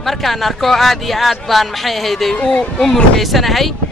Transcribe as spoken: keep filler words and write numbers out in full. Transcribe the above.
Markaan arko aad iyo aad baan maxay ahayday u murugaysanahay.